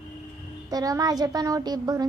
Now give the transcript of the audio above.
तर माझे पण ओटी भरून.